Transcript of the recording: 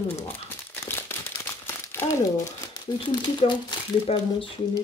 Mon noir. Alors, le toolkit, hein, je ne l'ai pas mentionné.